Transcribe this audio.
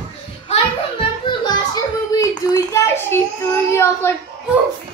I remember last year when we were doing that, she threw me off like, oof.